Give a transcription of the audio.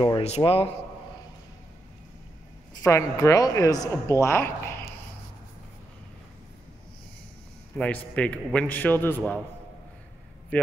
Door as well. Front grille is black. Nice big windshield as well. If you